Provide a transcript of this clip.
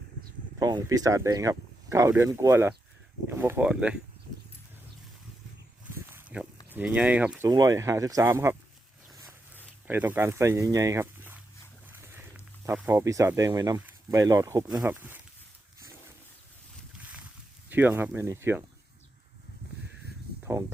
ท้องปีศาจแดงครับ9 เดือนกว่าแล้วยังบ่คลอดเลย ครับใหญ่ๆครับสูง153ครับ ใครต้องการใส่ใหญ่ๆครับ ทับพอปีศาจแดงไว้น้ำใบหลอดครบนะครับ เชื่องครับแม่นี่เชื่อง ทอง